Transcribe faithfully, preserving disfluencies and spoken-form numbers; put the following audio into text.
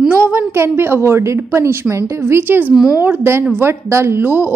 No one can be awarded punishment which is more than what the law.